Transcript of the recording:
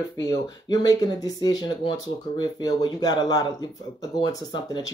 Field. You're making a decision to go into a career field where you got a lot of going to something that you